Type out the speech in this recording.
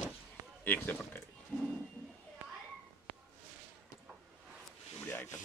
एक से बढ़कर एक बढ़िया आइटम।